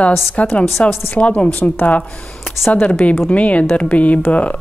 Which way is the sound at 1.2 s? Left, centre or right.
Left.